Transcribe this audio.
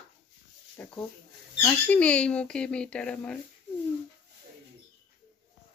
দেখো হাসি নেই মুখে মেয়েটার আমার।